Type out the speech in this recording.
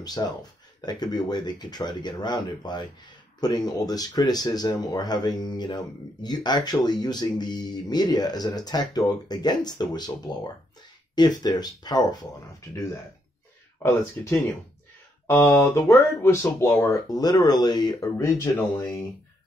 Himself. That could be a way they could try to get around it by putting all this criticism or having, you actually using the media as an attack dog against the whistleblower, if they're powerful enough to do that. All right, let's continue. The word whistleblower literally originally